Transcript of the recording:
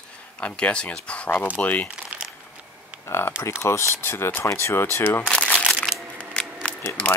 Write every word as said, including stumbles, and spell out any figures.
I'm guessing is probably uh, pretty close to the twenty-two oh two. It might.